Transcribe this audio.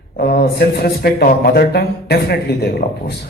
Self respect our mother tongue, definitely they will oppose.